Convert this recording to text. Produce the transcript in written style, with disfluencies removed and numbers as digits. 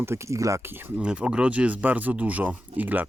Iglaki. W ogrodzie jest bardzo dużo iglaków.